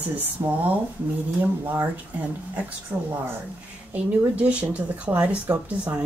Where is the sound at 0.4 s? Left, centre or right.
Right.